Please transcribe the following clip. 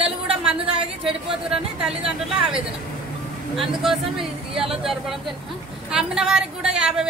పిల్లలు కూడా మందు తాగి చెడిపోతురని తల్లిదండ్రుల ఆవేదన. అందుకోసం ఇవాళ జరపడం జరుగుతుంది. అమ్మిన వారికి కూడా 50,000.